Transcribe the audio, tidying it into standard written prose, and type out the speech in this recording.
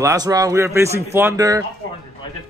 Last round, we are facing Flunder.